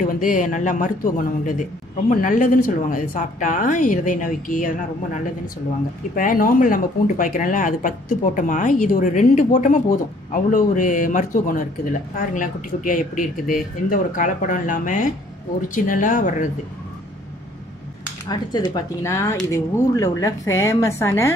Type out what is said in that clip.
வந்து நல்ல மருத்துவ குணம் உள்ளது, ரொம்ப நல்லதுன்னு சொல்லுவாங்க. இது சாப்பிட்டா இருதய நோய்க்கு அதெல்லாம் ரொம்ப நல்லதுன்னு சொல்லுவாங்க. இப்போ நார்மல் நம்ம பூண்டு பாய்க்கிறோம்ல, அது 10 போட்டோமா, இது ஒரு 2 போட்டோமா போதும். அவ்வளோ ஒரு மருத்துவ குணம் இருக்குது இதில். பாருங்களேன், குட்டி குட்டியாக எப்படி இருக்குது, எந்த ஒரு கலப்படம் இல்லாமல் ஒரிஜினலாக வர்றது. அடுத்தது பார்த்தீங்கன்னா இது ஊரில் உள்ள ஃபேமஸான